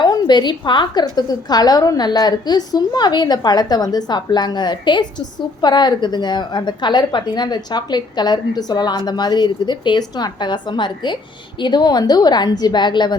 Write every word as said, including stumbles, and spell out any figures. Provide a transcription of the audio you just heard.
Brown பெரி பார்க்குறதுக்கு கலரும் நல்லா இருக்குது. சும்மாவே இந்த பழத்தை வந்து சாப்பிட்லாங்க. டேஸ்ட்டு சூப்பராக இருக்குதுங்க. அந்த கலர் பார்த்திங்கன்னா அந்த சாக்லேட் கலர்ன்ட்டு சொல்லலாம், அந்த மாதிரி இருக்குது. டேஸ்ட்டும் அட்டகாசமாக இருக்குது. இதுவும் வந்து ஒரு அஞ்சு பேக்கில் வந்து.